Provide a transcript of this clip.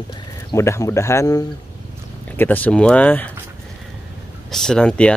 Mudah-mudahan kita semua senantiasa.